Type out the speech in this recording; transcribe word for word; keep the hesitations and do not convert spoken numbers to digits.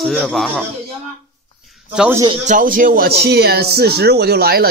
十月八号。早起早起，我七点四十我就来了。